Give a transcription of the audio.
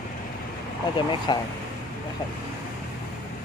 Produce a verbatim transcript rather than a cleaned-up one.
น่าจะไม่ขายนะครับ